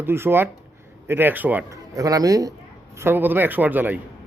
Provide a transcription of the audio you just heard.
200 watt, এটা 100 watt. এখন আমি সর্বপ্রথমে 100 ওয়াট জ্বালাই।